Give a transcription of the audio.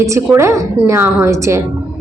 লেচি করে নেওয়া হয়েছে।